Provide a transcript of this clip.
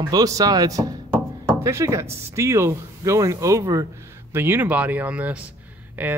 On both sides, it's actually got steel going over the unibody on this. And